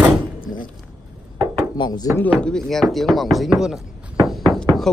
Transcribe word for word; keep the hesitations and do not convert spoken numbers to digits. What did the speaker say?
Đấy. Mỏng dính luôn, quý vị nghe tiếng mỏng dính luôn ạ. Không.